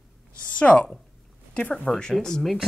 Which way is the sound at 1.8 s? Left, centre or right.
Centre.